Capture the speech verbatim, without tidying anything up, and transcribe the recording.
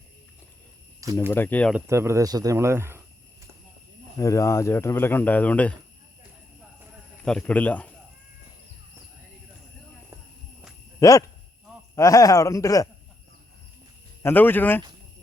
പിന്നെ ഇവിടെയൊക്കെ അടുത്ത പ്രദേശത്ത് നമ്മൾ രാജേട്ടൻ വിലൊക്കെ ഉണ്ടായതുകൊണ്ട് തരക്കേടില്ല. ഏ ഏ അവിടെ ഉണ്ടല്ലേ? എന്താ കുഴിച്ചിടുന്നേ?